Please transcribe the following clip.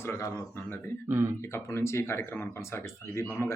కాలం అవుతుంది అది. ఇక అప్పటి నుంచి ఈ కార్యక్రమాన్ని కొనసాగిస్తాం. ఇది మమ్మ.